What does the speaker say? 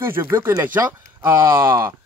Que je veux que les gens.